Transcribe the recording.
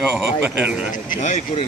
Joo. Taikurin.